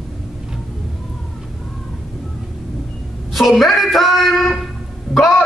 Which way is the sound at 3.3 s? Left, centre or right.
Centre.